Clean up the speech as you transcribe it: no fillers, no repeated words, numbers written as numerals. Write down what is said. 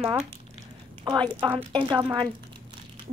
I am Enderman.